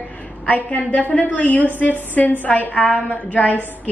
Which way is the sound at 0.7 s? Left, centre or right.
Left.